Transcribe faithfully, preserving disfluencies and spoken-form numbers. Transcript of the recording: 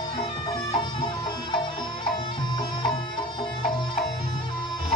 (no speech)